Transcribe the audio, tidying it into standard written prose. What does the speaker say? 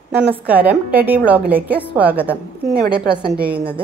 നമസ്കാരം, ടെഡി വ്ളോഗിലേക്ക് സ്വാഗതം. ഇന്നിവിടെ പ്രസൻറ്റ് ചെയ്യുന്നത്